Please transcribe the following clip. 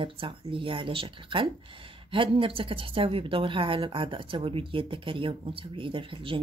النبتة اللي هي على شكل قلب. هاد النبتة كتحتوي بدورها على الأعضاء التوالديه الذكريه والانثويه. إذا في هذا الجانب.